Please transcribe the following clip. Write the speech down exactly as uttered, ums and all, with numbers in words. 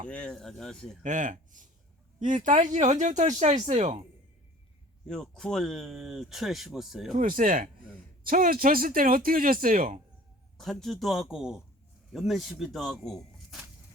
예, 안녕하세요. 예. 이 딸기를 언제부터 시작했어요? 이거 구월 초에 심었어요. 글쎄. 저 줬을 때는 어떻게 줬어요? 간주도 하고 연면시비도 하고.